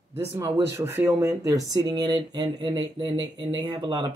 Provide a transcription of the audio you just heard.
This is my wish fulfillment. They're sitting in it, and they have a lot of